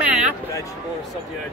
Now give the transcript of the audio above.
Map. Vegetable or something.